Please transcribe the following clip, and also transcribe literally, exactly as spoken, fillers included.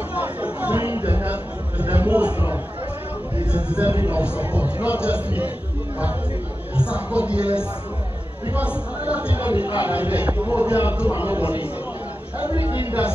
Doing the, the most now is deserving of support, not just me, but Sarkodie. Because another thing that we add, I beg, no be to nobody. Every industry.